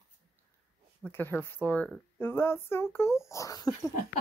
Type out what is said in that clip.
Look at her floor. Is that so cool?